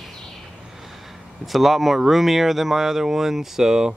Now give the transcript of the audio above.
It's a lot more roomier than my other one, so